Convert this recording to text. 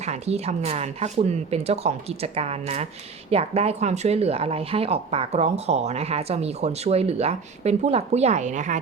ถานที่ทำงาน ถ้าคุณเป็นเจ้าของกิจการนะ อยากได้ความช่วยเหลืออะไรให้ออกปากร้องขอนะคะ จะมีคนช่วยเหลือเป็นผู้หลักผู้ใหญ่นะคะ